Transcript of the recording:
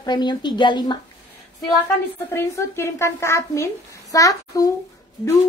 Premium 35. Silakan di screenshot, kirimkan ke admin. 1, 2,